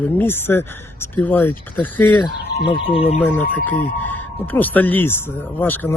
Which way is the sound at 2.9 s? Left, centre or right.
Left.